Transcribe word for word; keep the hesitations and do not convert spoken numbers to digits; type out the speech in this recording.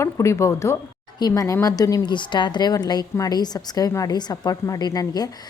ಕುಡಿಬೋದು. ಈ ಮನೆಮದ್ದು ನಿಮ್ಗೆ ಇಷ್ಟ ಆದರೆ ಒಂದು ಲೈಕ್ ಮಾಡಿ, ಸಬ್ಸ್ಕ್ರೈಬ್ ಮಾಡಿ, ಸಪೋರ್ಟ್ ಮಾಡಿ ನನಗೆ.